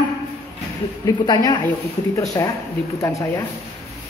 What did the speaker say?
Liputannya, ayo ikuti terus ya liputan saya.